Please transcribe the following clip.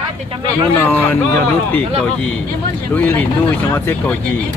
Hnub no yog hnub tim 18 lub 1 hlis ntuj xyoo 2018.